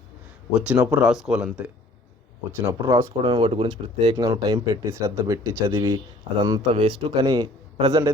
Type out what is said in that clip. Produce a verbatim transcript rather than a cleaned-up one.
వచ్చినప్పుడు రాసుకోవాలంతే. వచ్చినప్పుడు రాసుకోవడం, వాటి గురించి ప్రత్యేకంగా నువ్వు టైం పెట్టి, శ్రద్ధ పెట్టి చదివి అదంతా వేస్ట్. కానీ ప్రజెంట్.